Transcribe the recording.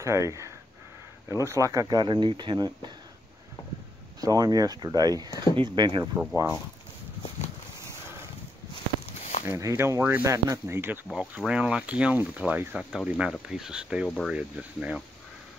Okay, it looks like I got a new tenant. Saw him yesterday. He's been here for a while. And he don't worry about nothing. He just walks around like he owns the place. I throwed him out a piece of stale bread just now.